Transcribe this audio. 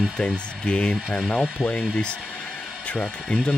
Intense game, and now playing this track in the